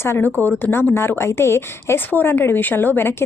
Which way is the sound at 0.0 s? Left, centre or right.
Left.